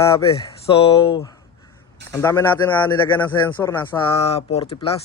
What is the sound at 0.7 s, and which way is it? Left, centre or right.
A man's voice, centre.